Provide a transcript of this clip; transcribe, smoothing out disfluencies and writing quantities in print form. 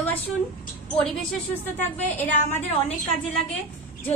ভালোবাসুন, পরিবেশও সুস্থ থাকবে। এরা আমাদের অনেক কাজে লাগে।